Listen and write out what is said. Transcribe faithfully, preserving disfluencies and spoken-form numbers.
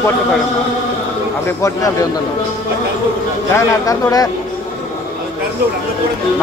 போட்டு போயிடணும். அப்படியே போட்டு அப்படியே வந்துடணும். நான் திறந்து விடு.